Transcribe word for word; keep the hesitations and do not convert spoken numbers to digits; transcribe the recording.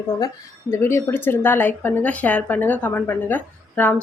இந்த வீடியோ பிடிச்சிருந்தா லைக் பண்ணுங்கள், ஷேர் பண்ணுங்கள், கமெண்ட் பண்ணுங்கள். ராம்.